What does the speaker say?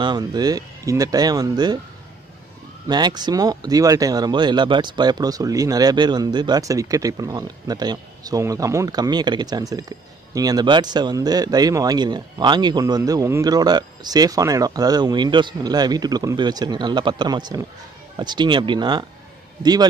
வந்து இந்த டைம் வந்து மேக்ஸிமம் தீபாவளி டைம் வரும்போது எல்லா பேர்ட்ஸ் பயப்பட சொல்லி நிறையா பேர் வந்து பேர்ட்ஸை விற்க ட்ரை பண்ணுவாங்க இந்த டைம். ஸோ உங்களுக்கு அமௌண்ட் கம்மியாக கிடைக்க சான்ஸ் இருக்குது. நீங்கள் அந்த பேர்ட்ஸை வந்து தைரியமாக வாங்கிடுங்க. வாங்கி கொண்டு வந்து உங்களோட சேஃபான இடம், அதாவது உங்கள் இன்டோர்ஸ் நல்லா வீட்டுக்குள்ளே கொண்டு போய் வச்சுருங்க, நல்லா பத்திரமா வச்சுருங்க. வச்சிட்டிங்க அப்படின்னா தீபாவளி.